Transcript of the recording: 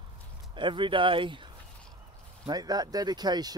Every day, make that dedication.